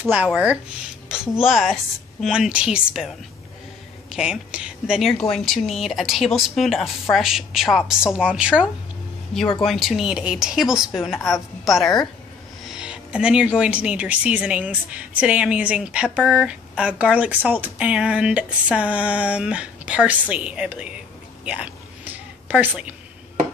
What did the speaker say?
Flour plus 1 teaspoon. Okay, then you're going to need a tablespoon of fresh chopped cilantro. You are going to need a tablespoon of butter, and then you're going to need your seasonings. Today I'm using pepper, garlic salt, and some parsley, I believe. Yeah, parsley.